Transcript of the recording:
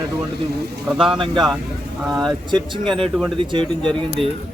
అనేటువంటిది ప్రధానంగా చర్చింగ్ అనేటువంటిది చేయడం జరిగింది.